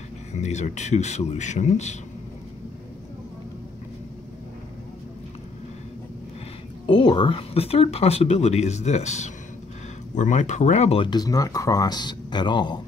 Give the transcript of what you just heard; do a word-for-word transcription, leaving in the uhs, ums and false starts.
And these are two solutions. Or the third possibility is this, where my parabola does not cross at all.